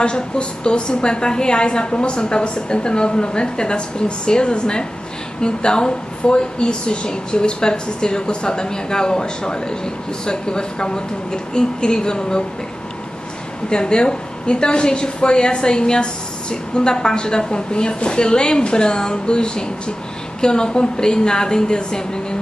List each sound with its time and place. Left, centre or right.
0.0 s a woman's voice: left
13.7 s a woman's voice: left